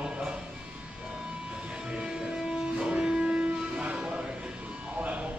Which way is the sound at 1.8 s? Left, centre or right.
Centre.